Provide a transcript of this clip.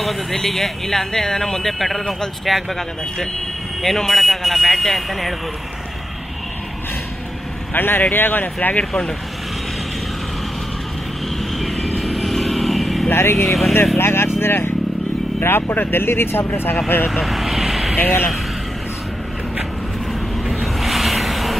ಹೋಗೋದು ಡೆಲ್ಲಿಗೆ, ಇಲ್ಲ ಅಂದರೆ ಏನಾರ ಮುಂದೆ ಪೆಟ್ರೋಲ್ ಬಂಕಲ್ಲಿ ಸ್ಟೇ ಆಗಬೇಕಾಗತ್ತೆ ಅಷ್ಟೇ, ಏನೂ ಮಾಡೋಕ್ಕಾಗಲ್ಲ, ಬ್ಯಾಡ್ ಡೇ ಅಂತಲೇ ಹೇಳ್ಬೋದು. ಅಣ್ಣ ರೆಡಿ ಆಗೋನೆ ಫ್ಲ್ಯಾಗ್ ಇಟ್ಕೊಂಡು. ಲಾರಿಗೆ ಬಂದರೆ ಫ್ಲ್ಯಾಗ್ ಹಾಕ್ಸಿದ್ರೆ ಡ್ರಾಪ್ ಕೊಟ್ಟರೆ ಡೆಲ್ಲಿ ರೀಚ್ ಆಗ್ಬಿಟ್ರೆ ಸಾಕಪ್ಪ ಇವತ್ತು ಹೆಂಗನ.